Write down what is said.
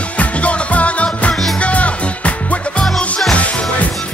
You're gonna find a pretty girl with the bottle shaped waist.